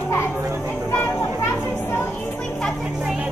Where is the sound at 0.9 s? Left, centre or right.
Left.